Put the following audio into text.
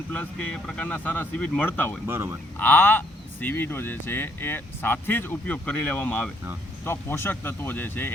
Plus કે એ પ્રકારના સારા seaweed મળતા હોય. આ સીવીડો જે છે એ સાથે જ ઉપયોગ કરી લેવામાં આવે તો આ પોષક તત્વો જે છે.